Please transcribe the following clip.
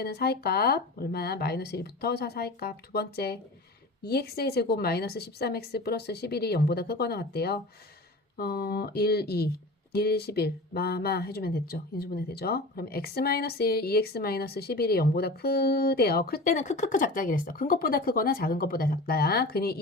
사이값 얼마야? 마이너스 1부터 4 사이값. 두 번째 2x의 제곱 마이너스 13x 플러스 11이 0보다 크거나 같대요. 1, 2, 1, 11 마마 해주면 됐죠. 인수분해 되죠. 그럼 x-1, 2x-11이 0보다 크대요. 클 때는 크크크 작작이랬어. 큰 것보다 크거나 작은 것보다 작다야. 그니.